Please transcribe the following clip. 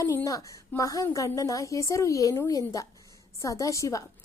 ನಿನ್ನ ಮಹಾನ್ ಗಂಡನ ಹೆಸರು ಏನು ಎಂದ. ಸದಾಶಿವ.